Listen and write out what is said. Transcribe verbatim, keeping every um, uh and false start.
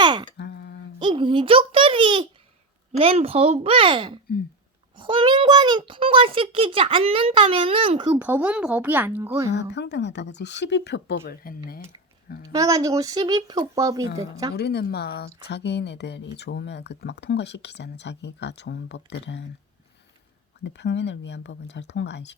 아, 이 귀족들이 낸 법을 음. 호민관이 통과시키지 않는다면은 그 법은 법이 아닌 거예요. 아, 평등하다, 그치? 십이표법을 했네. 어. 그래가지고 십이표법이 됐죠. 어, 우리는 막 자기네들이 좋으면 그 막 통과시키잖아. 자기가 좋은 법들은. 근데 평민을 위한 법은 잘 통과 안 시켜.